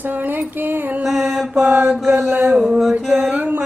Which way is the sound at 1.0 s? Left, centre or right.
Centre.